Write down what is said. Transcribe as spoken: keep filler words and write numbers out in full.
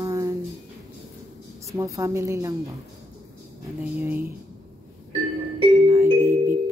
Small family lang ba? Ano yun? Na ay baby.